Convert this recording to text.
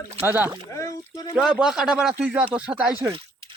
হ্যাঁ যা। বয়া কাটা পাড়া, তুই যা, তোর সাথে আইসে।